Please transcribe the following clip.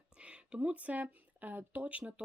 Тому це точно.